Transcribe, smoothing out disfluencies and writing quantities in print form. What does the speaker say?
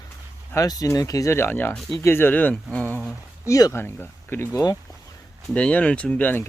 할 수 있는 계절이 아니야. 이 계절은 이어가는 거야. 그리고 내년을 준비하는.